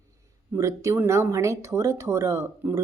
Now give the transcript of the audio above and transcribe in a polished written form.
मृत्यू न म्हणे थोर थोर.